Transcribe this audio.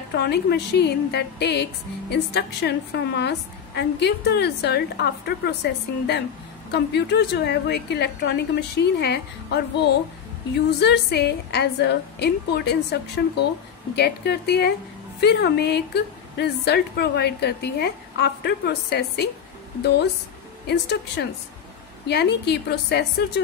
Electronic machine that takes instruction from us and give the result after processing them. Computer जो है वो एक electronic machine है और वो यूज़र से as a input instruction को गेट करती है, फिर हमें एक रिजल्ट प्रोवाइड करती है after processing those instructions. यानी कि प्रोसेसर जो